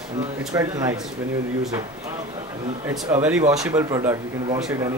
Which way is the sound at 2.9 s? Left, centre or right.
Centre.